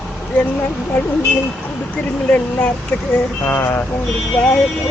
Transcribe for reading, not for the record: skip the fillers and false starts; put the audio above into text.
என்ன இருந்தாலும் நீங்கள் கொடுக்குறீங்களே நேரத்துக்கு. உங்களுக்கு வாய.